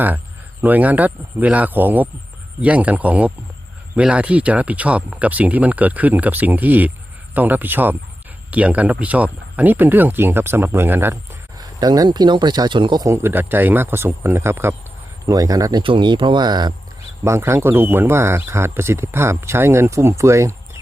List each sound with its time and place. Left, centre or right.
0.6 s speech: centre